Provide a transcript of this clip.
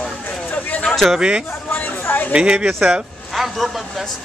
Toby, behave yourself. I'm broke but blessed.